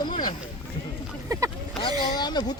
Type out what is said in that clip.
આ તો હવે અમે.